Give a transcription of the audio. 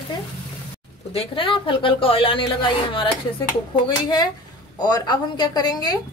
तो देख रहे हैं आप, हल्का हल्का ऑयल आने लगा, ये हमारा अच्छे से कुक हो गई है। और अब हम क्या करेंगे,